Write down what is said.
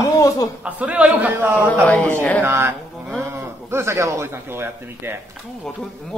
もうそう。あ、それは良かった。それはかもしれない。どうでした、ギャバホイさん、今日やってみて。そう、ま